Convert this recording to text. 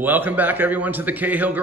Welcome back everyone to the Cahill.